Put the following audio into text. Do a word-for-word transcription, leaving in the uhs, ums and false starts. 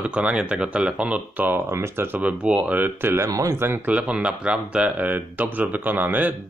Wykonanie tego telefonu to myślę, że by było tyle. Moim zdaniem telefon naprawdę dobrze wykonany.